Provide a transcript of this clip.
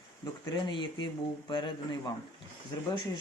Доктрини, який був переданий вам. Зробивши.